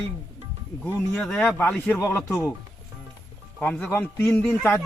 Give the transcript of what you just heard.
গু নিয়ে যায় বালিশের বগলত থবো, কমসে কম 3 দিন 4।